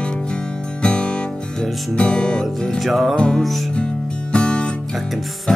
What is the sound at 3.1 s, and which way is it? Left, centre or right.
Music, left.